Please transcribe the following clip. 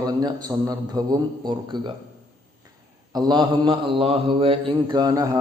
പറഞ്ഞ സന്ദർഭവും ഓർക്കുക. അള്ളാഹുമ്മ അള്ളാഹുവെ, ഇൻകാന.